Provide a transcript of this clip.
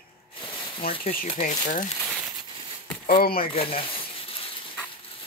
More tissue paper. Oh my goodness.